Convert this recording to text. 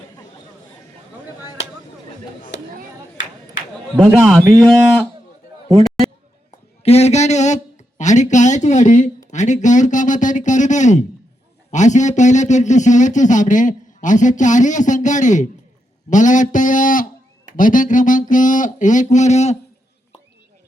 बघा, आम्ही पुणे केळगाणे ओक आणि काळ्याची वाडी आणि गौरकामत आणि करमेळी असे पहिल्या फेरीतले शेवटचे सामने. असे चारही संघाने मला वाटतं या मैदान क्रमांक 1 वर.